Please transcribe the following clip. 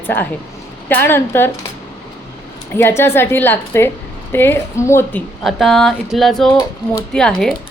आहे. त्यानंतर याच्यासाठी लागते ते मोती. आता इथला जो मोती आहे.